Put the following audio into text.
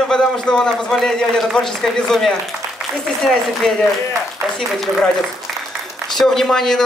Потому что он нам позволяет делать это творческое безумие. Не стесняйся, Федя. Спасибо тебе, братец. Все внимание на